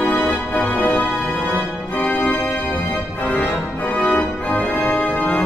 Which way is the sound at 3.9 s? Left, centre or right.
Left.